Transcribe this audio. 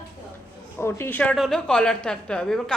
ও T shirt হলেও কলার থাকতে হবে। এবার।